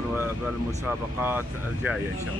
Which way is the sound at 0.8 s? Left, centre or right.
Centre.